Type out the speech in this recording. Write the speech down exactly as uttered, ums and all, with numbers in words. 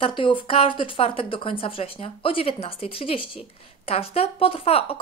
Startują w każdy czwartek do końca września o dziewiętnastej trzydzieści. Każde potrwa około